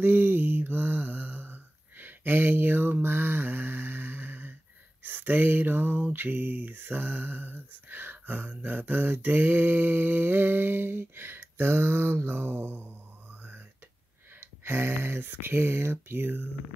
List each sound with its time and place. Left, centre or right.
0.0 s mantra: right
13.3 s a sound: right
14.4 s speech: right